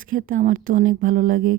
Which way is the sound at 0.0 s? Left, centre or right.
Right.